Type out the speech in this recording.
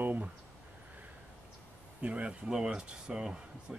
Ohm, you know, at the lowest. So it's like